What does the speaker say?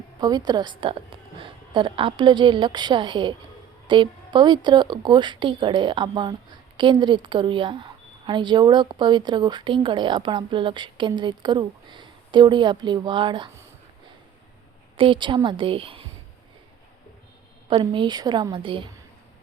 पवित्र असतात. तर आपलं जे लक्ष आहे ते पवित्र गोष्टीकडे आपण केंद्रित करूया आणि जेवढं पवित्र गोष्टींकडे आपण आपलं लक्ष केंद्रित करू, तेवढी आपली वाढ त्याच्यामध्ये, परमेश्वरामध्ये.